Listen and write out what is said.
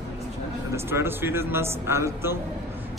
El Stratosphere es más alto.